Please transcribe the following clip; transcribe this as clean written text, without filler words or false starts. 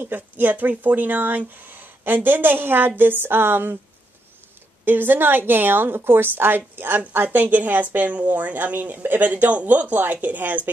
Yeah, $3.49. And then they had this, it was a nightgown. Of course, I think it has been worn. I mean, but it don't look like it has been.